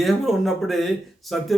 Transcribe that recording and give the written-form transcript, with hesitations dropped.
దేహంలో ఉన్నప్పుడే సత్యం.